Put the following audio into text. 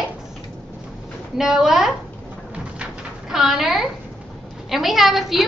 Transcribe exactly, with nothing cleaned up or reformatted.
Noah, Connor, and we have a few.